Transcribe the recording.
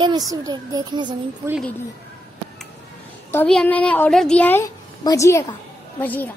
देखने ज़मीन फूल गई है। तो अभी मैंने ऑर्डर दिया है भजिए का, भजिए का।